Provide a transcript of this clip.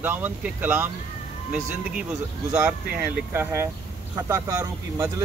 खुदावंद के कलाम में ज़िंदगी गुजारते हैं। लिखा है, ख़ताकारों की मजलिस।